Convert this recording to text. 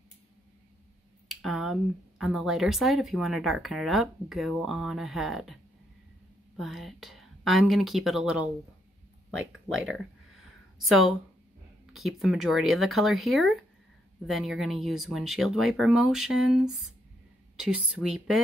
On the lighter side, if you want to darken it up, go on ahead. But I'm going to keep it a little like lighter. So keep the majority of the color here. Then you're going to use windshield wiper motions to sweep it.